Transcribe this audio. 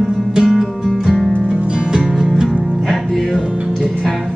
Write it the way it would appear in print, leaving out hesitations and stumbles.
I built a house.